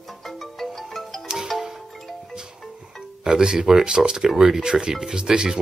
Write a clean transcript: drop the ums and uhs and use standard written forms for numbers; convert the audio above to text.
Now this is where it starts to get really tricky, because this is